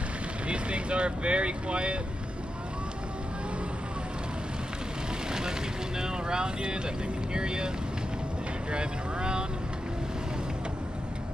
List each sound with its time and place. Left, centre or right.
0.5 s speech: right
5.3 s speech: right
8.7 s speech: right